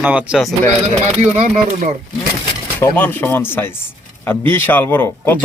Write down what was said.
বাচ্চা আছে দেখা যায়। মাদিও নর, নর নর। সমান সমান সাইজ আর বিশাল বড়। কত?